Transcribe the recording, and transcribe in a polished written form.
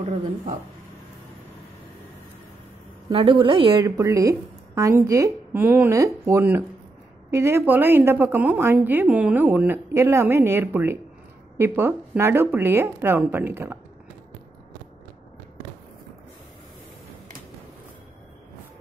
போடுறதுன்னு பார்ப்போம். நடுவில் 7 புள்ளி, 5 3 1. இதே போல் இந்த பக்கமும் 5 3 1 எல்லாமே நேர்புள்ளி. இப்போ நடுப்புள்ளியை ரவுண்ட் பண்ணிக்கலாம்.